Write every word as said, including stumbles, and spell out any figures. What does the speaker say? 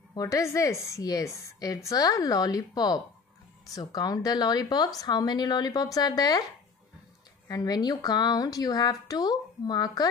What is this? Yes, it's a lollipop. So count the lollipops. How many lollipops are there? And when you count, you have to mark a